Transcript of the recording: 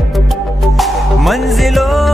मंजिलों।